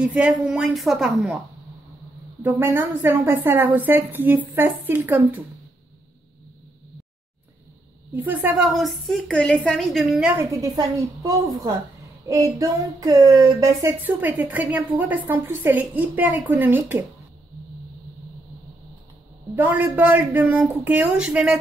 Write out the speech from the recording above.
L'hiver au moins une fois par mois. Donc maintenant, nous allons passer à la recette qui est facile comme tout. Il faut savoir aussi que les familles de mineurs étaient des familles pauvres et donc cette soupe était très bien pour eux parce qu'en plus elle est hyper économique. Dans le bol de mon Cookeo, je vais mettre